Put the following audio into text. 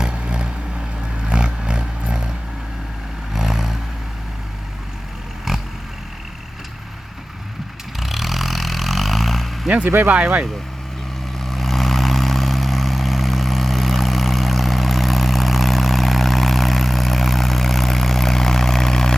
ยังสิบายบายไว้อยู่